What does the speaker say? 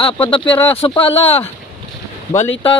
Apat na piraso pala. Balita.